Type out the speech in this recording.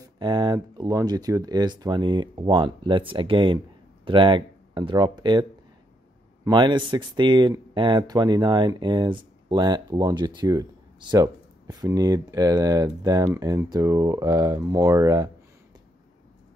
and longitude is 21. Let's again drag and drop it. Minus 16 and 29 is longitude. So if we need them into more